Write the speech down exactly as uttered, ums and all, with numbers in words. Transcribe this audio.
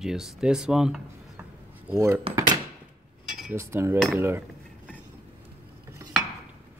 Use this one or just a regular.